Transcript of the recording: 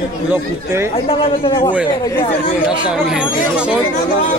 Lo que usted pueda. Ya saben, mi gente, yo soy.